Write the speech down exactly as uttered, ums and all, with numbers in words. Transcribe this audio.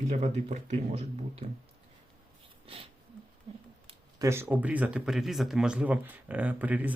Біля води порти можуть бути. Теж обрізати, перерізати, можливо, е, перерізати.